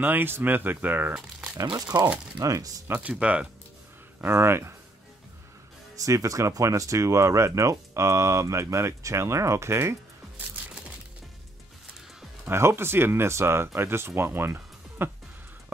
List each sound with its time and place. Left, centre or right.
0.0 s speech: right
1.6 s speech: right
2.4 s speech: right
3.0 s speech: right
4.2 s speech: right
5.9 s speech: right
12.4 s speech: right